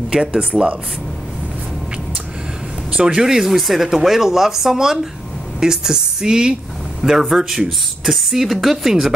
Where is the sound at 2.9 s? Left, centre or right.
Centre.